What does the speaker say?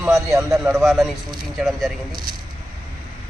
మాదిరి అందరు నడవాలని సూచించడం జరిగింది.